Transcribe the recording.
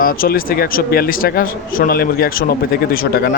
40 থেকে 142 টাকা, সোনালী মুরগি 190 থেকে 200 টাকা।